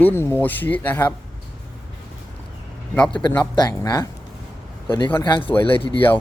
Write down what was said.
รุ่นโมชินะครับ knob จะเป็น knob แต่งนะ ตัวนี้ค่อนข้างสวยเลยทีเดียว